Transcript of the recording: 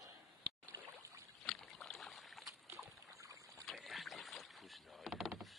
Hvad er det for et pussedøjligt hus?